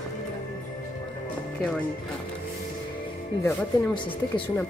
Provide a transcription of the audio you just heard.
Qué bonito. Luego tenemos este que es una